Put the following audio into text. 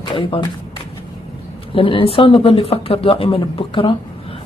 أيضا. لما الإنسان يظل يفكر دائما ببكرة.